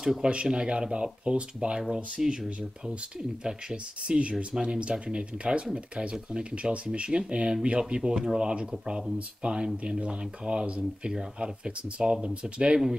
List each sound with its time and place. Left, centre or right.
0.2 s speech: right
4.1 s speech: right